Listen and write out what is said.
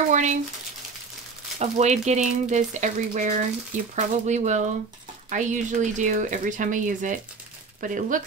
Warning, avoid getting this everywhere. You probably will. I usually do every time I use it, but it looks